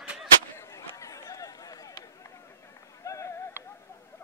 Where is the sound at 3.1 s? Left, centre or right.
Left.